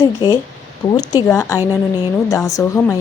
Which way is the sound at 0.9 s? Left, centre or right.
Centre.